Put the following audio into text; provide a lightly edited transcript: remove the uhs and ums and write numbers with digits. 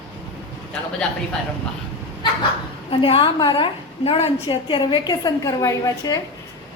ચાલો બધા free fire રમવા. અને આ મારા નણંદ છે, અત્યારે વેકેશન કરવા આવ્યા છે.